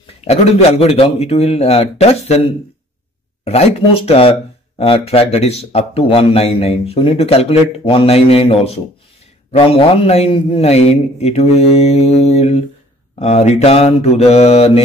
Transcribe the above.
According to the algorithm, it will touch the rightmost track, that is up to 199. So we need to calculate 199 also. From 199, it will return to the